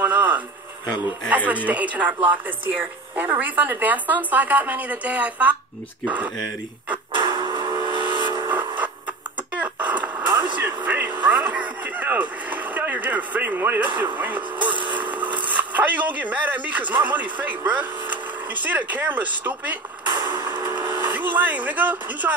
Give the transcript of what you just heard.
On? Got a little ad I switched to H&R Block this year. They have a refund advance loan, so I got money the day I filed. Let me skip the addy. Nah, this shit fake, bro. Yo, you out here getting fake money. That shit lame as fuck. How you gonna get mad at me cause my money fake, bruh? You see the camera, stupid. You lame, nigga. You trying